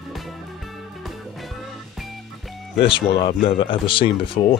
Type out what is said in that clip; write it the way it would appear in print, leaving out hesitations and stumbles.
This one I've never ever seen before.